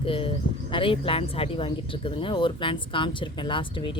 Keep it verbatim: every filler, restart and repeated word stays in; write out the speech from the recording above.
நிறைய பிளான்ட்ஸ் அடி வாங்கிட்டு இருக்குதுங்க. ஒரு பிளான்ட்ஸ் காமிச்சிருப்பேன் லாஸ்ட் வீடியோ.